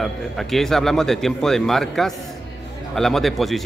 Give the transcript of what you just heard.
Aquí hablamos de tiempo de marcas, hablamos de posición.